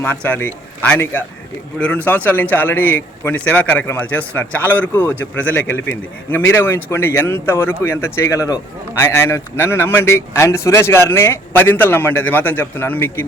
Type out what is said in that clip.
మార్చాలి. ఆయన ఇప్పుడు 2 సంవత్సరాల నుంచి ఆల్రెడీ కొన్ని సేవా కార్యక్రమాలు చేస్తున్నారు. చాలా వరకు ప్రజల్లోకి వెళ్ళిపోయింది. ఇంకా మీరే ఊహించుకోండి ఎంతవరకు ఎంత చేయగలరో. ఆయన నన్ను నమ్మండి అండ్ సురేష్ గారిని పదింతలు నమ్మండి, అది మాత్రం చెప్తున్నాను. మీకు.